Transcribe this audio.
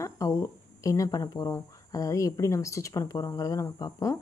என்ன பண்ண போகிறோம், அதாவது எப்படி நம்ம ஸ்டிச் பண்ண போகிறோங்கிறத நம்ம பார்ப்போம்.